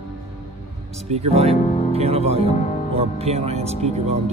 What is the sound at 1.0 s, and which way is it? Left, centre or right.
Speech, centre.